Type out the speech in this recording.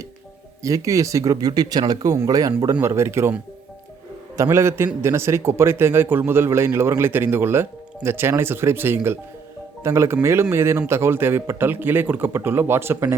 AQSC group YouTube சேனலுக்கு உங்களை அன்புடன் வரவேற்கிறோம். தமிழகத்தின் தினசரி கொப்பரை தேங்காய் கொள்முதல் விலை நிலவரங்களை தெரிந்து கொள்ள இந்த சேனலை சப்ஸ்கிரைப் செய்யுங்கள். தங்களுக்கு மேலும் ஏதேனும் தகவல் தேவைப்பட்டால் கீழே கொடுக்கப்பட்டுள்ள வாட்ஸ்அப் எண்ணை.